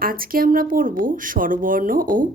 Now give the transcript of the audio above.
আজকে আমরা পড়ব স্বরবর্ণ ও